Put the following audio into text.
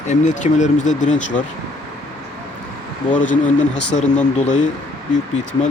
Emniyet kemerlerimizde direnç var. Bu aracın önden hasarından dolayı büyük bir ihtimal.